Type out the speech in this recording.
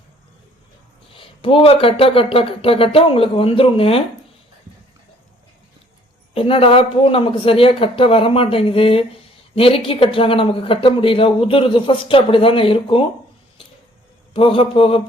பூவை கட்ட கட்ட கட்ட கட்ட உங்களுக்கு வந்துருங்க. என்னடா பூ நமக்கு சரியாக கட்ட வரமாட்டேங்குது, நெருக்கி கட்டுறாங்க, நமக்கு கட்ட முடியல, உதிருது. ஃபஸ்ட்டு அப்படி தாங்க இருக்கும். போக போக.